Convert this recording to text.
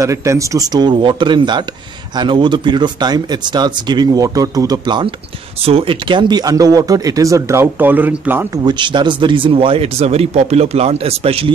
That it tends to store water in that, and over the period of time it starts giving water to the plant. So it can be underwatered. It is a drought tolerant plant, which that is the reason why it is a very popular plant, especially